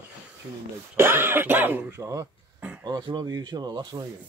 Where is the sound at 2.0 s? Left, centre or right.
Right.